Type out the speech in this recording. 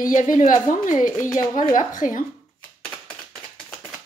Il y avait le avant et il y aura le après. Hein.